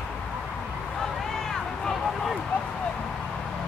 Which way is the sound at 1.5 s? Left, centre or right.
Centre.